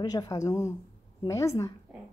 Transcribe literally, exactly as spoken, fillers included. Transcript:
Já faz um mês, né? É.